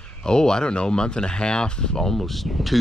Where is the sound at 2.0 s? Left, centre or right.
Centre.